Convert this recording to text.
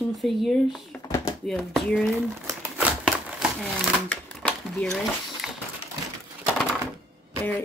Figures. We have Jiren and Beerus. There.